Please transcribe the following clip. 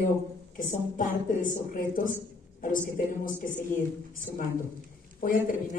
Que son parte de esos retos a los que tenemos que seguir sumando. Voy a terminar.